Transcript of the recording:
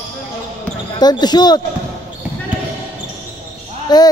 10 to shoot.